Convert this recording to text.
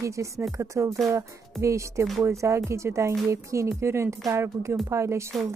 Gecesine katıldı ve işte bu özel geceden yepyeni görüntüler bugün paylaşıldı.